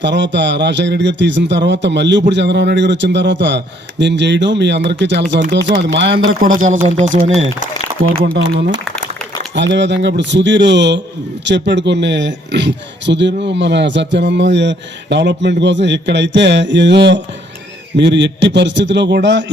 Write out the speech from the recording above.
తర్వాత రాజశేఖర రెడ్డి గారు తీసిన తర్వాత మళ్ళీ ఇప్పుడు చంద్రబాబు నాయుడు గారు వచ్చిన తర్వాత దీన్ని చేయడం మీ అందరికీ చాలా సంతోషం. అది మా అందరికి కూడా చాలా సంతోషం అని కోరుకుంటా ఉన్నాను. అదేవిధంగా ఇప్పుడు సుధీర్ చెప్పాడు కొన్ని, సుధీర్ మన సత్యానందం డెవలప్మెంట్ కోసం ఇక్కడైతే ఏదో మీరు ఎట్టి పరిస్థితిలో కూడా.